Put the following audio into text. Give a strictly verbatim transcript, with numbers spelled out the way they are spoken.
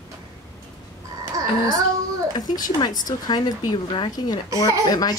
I think she might still kind of be racking it, or it might.